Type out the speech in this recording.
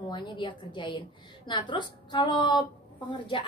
Semuanya dia kerjain. Nah, terus kalau pengerjaan